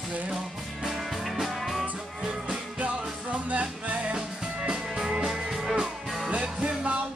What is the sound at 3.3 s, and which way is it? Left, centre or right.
Music, right.